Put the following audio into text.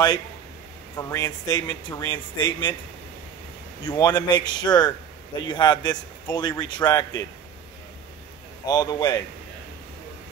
Pipe from reinstatement to reinstatement. You want to make sure that you have this fully retracted all the way.